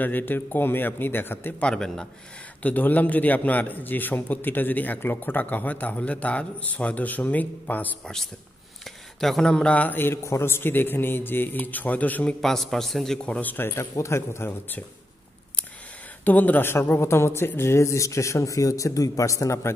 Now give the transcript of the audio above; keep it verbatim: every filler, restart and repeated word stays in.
রেটের কমে আপনি দেখাতে পারবেন না। তো ধরলাম যদি আপনার যে সম্পত্তিটা যদি এক লক্ষ টাকা হয় তাহলে তার ছয় দশমিক পাঁচ পার্সেন্ট। তো এখন আমরা এর খরচটি দেখে নিই যে এই ছয় দশমিক পাঁচ পার্সেন্ট যে খরচটা এটা কোথায় কোথায় হচ্ছে। তো বন্ধুরা, সর্বপ্রথম হচ্ছে রেজিস্ট্রেশন ফি হচ্ছে দুই পার্সেন্ট আপনাকে।